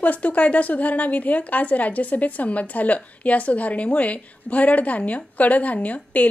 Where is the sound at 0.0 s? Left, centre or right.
Left.